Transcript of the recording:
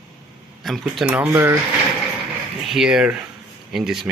And put the number here in this.